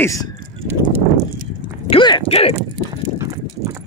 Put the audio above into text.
Come here, get it.